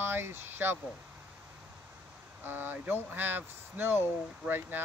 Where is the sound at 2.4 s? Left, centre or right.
Right.